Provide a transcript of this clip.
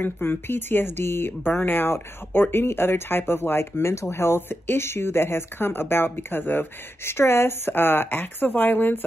From PTSD, burnout, or any other type of like mental health issue that has come about because of stress, acts of violence.